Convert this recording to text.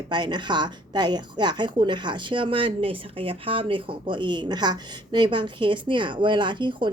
ไปนะคะ แต่อยากให้คุณนะคะเชื่อมั่นในศักยภาพในของตัวเองนะคะ ในบางเคสเนี่ยเวลาที่คน